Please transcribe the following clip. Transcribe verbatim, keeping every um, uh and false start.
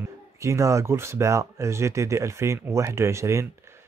كاينه جولف سبعة GTD ألفين وواحد وعشرين.